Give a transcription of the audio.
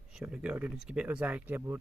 Şöyle gördüğünüz gibi özellikle burada.